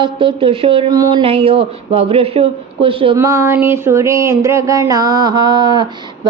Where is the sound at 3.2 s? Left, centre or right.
Centre.